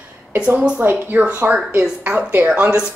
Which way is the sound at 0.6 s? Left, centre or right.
Right.